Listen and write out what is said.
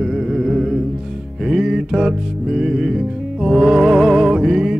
He touched me, oh, he